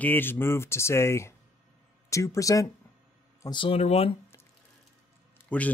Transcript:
Gauge is moved to say 2% on cylinder 1, which is